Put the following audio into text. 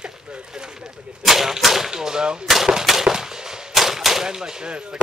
Yeah, cool though. I bend like this, like.